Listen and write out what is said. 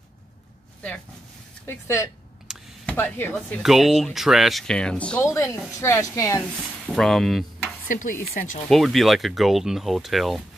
There. Fixed it. But here, let's see what Gold trash cans. Golden trash cans. From Simply Essential. What would be like a golden hotel?